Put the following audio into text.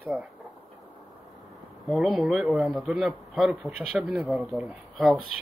Моло молои ояндадор, ина пару почаша бине, бародарон, ғавсша.